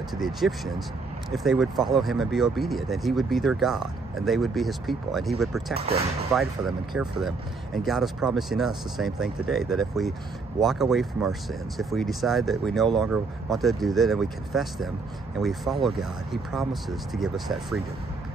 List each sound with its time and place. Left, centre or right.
0.2 s speech: centre
5.8 s speech: centre
6.3 s speech: centre